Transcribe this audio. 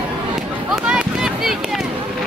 Ο Μάικ έφυγε!